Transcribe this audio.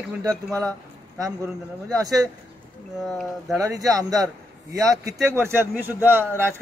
मिनिटात तुम्हाला काम करून देणार. म्हणजे असे धडाडीचे आमदार या कित्येक वर्षात मी सुद्धा.